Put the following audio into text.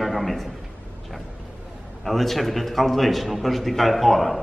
Gargamecin. Që? Edhe që bile të kallzoj që nuk është dika e para.